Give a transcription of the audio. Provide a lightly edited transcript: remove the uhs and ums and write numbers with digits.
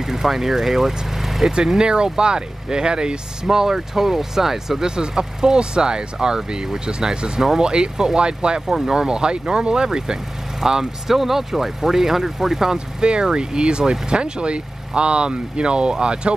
You can find here at Haylett. It's a narrow body. It had a smaller total size. So this is a full-size RV, which is nice. It's normal 8-foot wide platform, normal height, normal everything. Still an ultralight, 4,840 pounds, very easily, potentially, you know, tow